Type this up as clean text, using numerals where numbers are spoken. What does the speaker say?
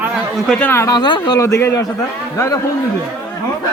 ওই কইতে না আটা আছে, চলো দিকে যাওয়ার সাথে। যাই ফোন দিছে।